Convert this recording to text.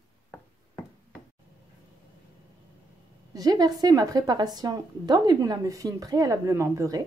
J'ai versé ma préparation dans les moules à muffins préalablement beurrés.